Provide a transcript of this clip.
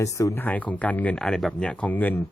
สูญหายของการเงินอะไรแบบเนี้ยของเงิน